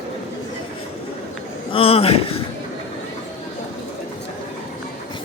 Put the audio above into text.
Ой.